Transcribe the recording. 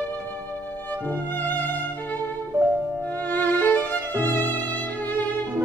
(no speech)